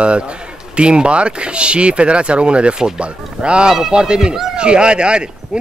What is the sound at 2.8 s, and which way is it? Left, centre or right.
Speech, centre.